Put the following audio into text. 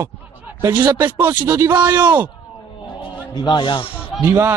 Per Giuseppe Esposito, Di Vaio! Di Vaia. Di Vaio.